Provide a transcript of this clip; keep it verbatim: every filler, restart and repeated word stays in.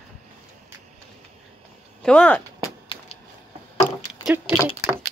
Come on.